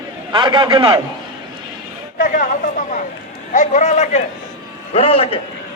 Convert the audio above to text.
আর কাউকে নয়। এই ঘোড়া লাগে, ঘোড়া লাগে।